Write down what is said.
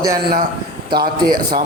দেন না, তাতে।